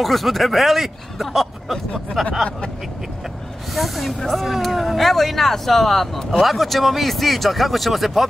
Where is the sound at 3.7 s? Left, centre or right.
Centre.